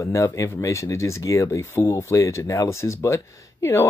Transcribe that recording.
Enough information to just give a full-fledged analysis, but, you know,